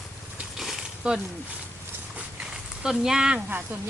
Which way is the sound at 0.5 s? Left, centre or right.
Centre.